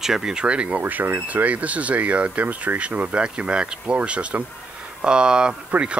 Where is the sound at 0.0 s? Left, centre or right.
Centre.